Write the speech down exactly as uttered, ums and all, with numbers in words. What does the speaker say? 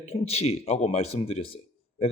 통치라고 말씀드렸어요.